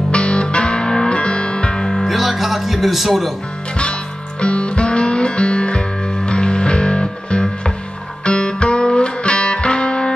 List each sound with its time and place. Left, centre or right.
0.1 s music: left
2.0 s music: centre
4.4 s music: left